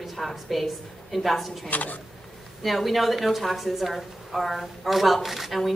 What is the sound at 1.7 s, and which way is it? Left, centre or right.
Speech, left.